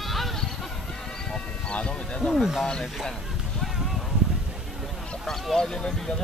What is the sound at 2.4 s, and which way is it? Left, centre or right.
Speech, centre.